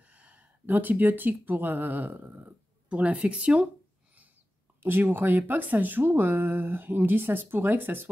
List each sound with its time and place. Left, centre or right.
0.0 s speech: right
2.9 s speech: right
4.8 s speech: right